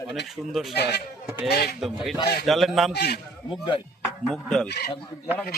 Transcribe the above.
অনেক সুন্দর স্বাদ একদম। এই ডালের নাম কি? মুগ ডাল। মুগ ডাল।